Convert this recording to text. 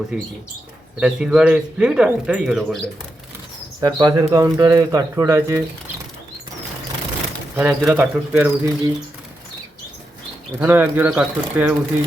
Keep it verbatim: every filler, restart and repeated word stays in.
বসিয়েছি। এটা সিলভারের স্প্লিট আর একটা ইয়েলো গোল্ডেন। তার পাশের কাউন্টারে কাঠঠোঁট আছে, এখানে একজোড়া কাঠঠোঁট পেয়ার বসিয়েছি, এখানেও একজোড়া কাঠঠোঁট পেয়ার বসিয়েছি।